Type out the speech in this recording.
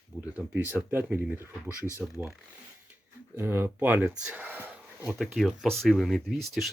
Буде там 55 мм або 62. Палець отакий от посилений.